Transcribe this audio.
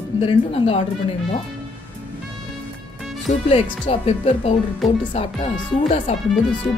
இந்த ரெண்டும் நாங்கள் ஆர்டர் பண்ணியிருந்தோம். சூப்பில் extra pepper powder போட்டு சாப்பிட்டா சூடாக சாப்பிடும்போது சூப்.